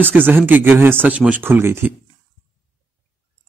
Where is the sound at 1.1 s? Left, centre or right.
Centre.